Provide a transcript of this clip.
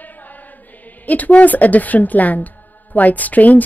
It was a different land, quite strange.